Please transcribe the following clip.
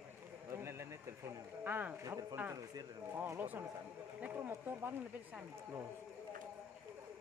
Ne'e telefone. Ne'e telefone. Oh, loos ona. Ne'e promotór balu ne'ebé sami. Loos.